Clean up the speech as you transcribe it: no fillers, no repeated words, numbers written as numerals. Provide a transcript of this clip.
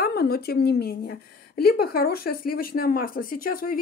Но тем не менее. Либо хорошее сливочное масло. Сейчас вы